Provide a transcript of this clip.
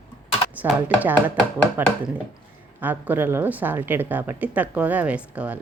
Salt చాలా తక్కువ పడుతుంది. ఆకుకూరలో సాల్టెడ్ కాబట్టి తక్కువగా వేసుకోవాలి.